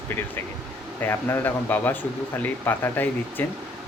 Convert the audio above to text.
Hospital থেকে। তাই আপনারা তখন বাবা শুধু খালি পাতাটাই দিচ্ছেন।